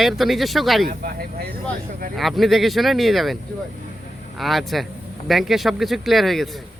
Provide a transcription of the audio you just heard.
এর তো নিজস্ব গাড়ি, আপনি দেখে শুনে নিয়ে যাবেন। আচ্ছা, ব্যাংকে সব কিছু ক্লিয়ার হয়ে গেছে।